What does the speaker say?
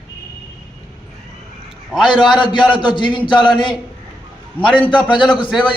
ఆయురారోగ్యాలతో జీవించాలని, మరింత ప్రజలకు సేవ.